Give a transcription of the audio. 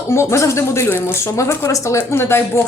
Ми завжди моделюємо, що ми використали, ну не дай Бог,